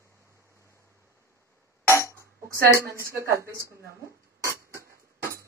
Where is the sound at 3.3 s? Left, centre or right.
Right.